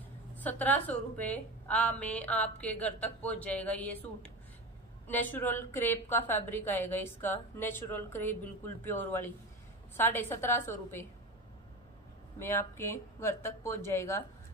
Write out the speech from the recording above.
1700 रुपये में आपके घर तक पहुंच जाएगा ये suit. Natural crepe का फैब्रिक आएगा इसका, नेचुरल क्रेप बिल्कुल प्योर वाली। 1750 रुपये में आपके घर तक पहुंच जाएगा।